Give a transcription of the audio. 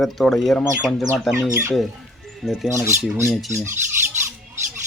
ஈரத்தோட ஈரமாக கொஞ்சமாக தண்ணி விட்டு இந்த தீவன குச்சி ஊனியாச்சுங்க.